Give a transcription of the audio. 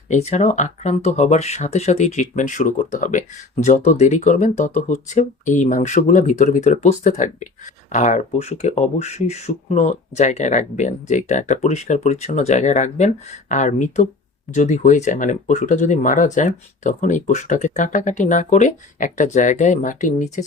এছাড়াও আক্রান্ত হবার সাথে সাথেই ট্রিটমেন্ট শুরু করতে হবে। যত দেরি করবেন তত হচ্ছে এই মাংসগুলো ভিতরে ভিতরে পচতে থাকবে। আর পশুকে অবশ্যই শুকনো জায়গায় রাখবেন, যেটা একটা পরিষ্কার পরিচ্ছন্ন জায়গায় রাখবেন। আর মৃত যদি হয়ে যায়, মানে পশুটা যদি মারা যায়, তখন এই পশুটাকে কাটাকাটি না করে একটা জায়গায় মাটির নিচে।